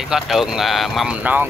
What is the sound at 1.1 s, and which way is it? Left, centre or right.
Speech, right.